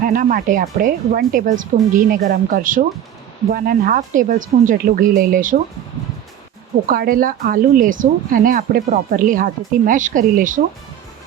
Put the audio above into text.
એના માટે આપણે 1 ટેબલ સ્પૂન ઘીને ગરમ કરશું. 1.5 ટેબલ સ્પૂન જેટલું ઘી લઈ લેશું. ઉકાળેલા આલુ લેશું, એને આપણે પ્રોપરલી હાથેથી મેશ કરી લેશું.